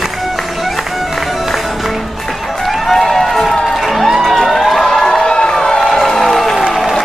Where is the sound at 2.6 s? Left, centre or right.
Centre.